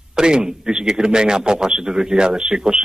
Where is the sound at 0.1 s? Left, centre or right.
Right.